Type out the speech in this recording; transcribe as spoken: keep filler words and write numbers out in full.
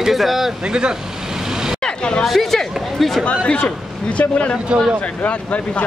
Thank you sir. Thank you sir. पीछे पीछे पीछे पीछे बोला ना, पीछे हो जाओ। राज भाई पीछे।